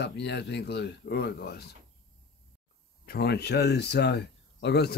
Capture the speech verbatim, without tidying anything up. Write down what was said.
Up, you know, it's been glued. Alright guys. Try and show this. So I got some.